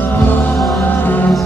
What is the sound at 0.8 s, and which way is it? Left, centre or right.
Music, left.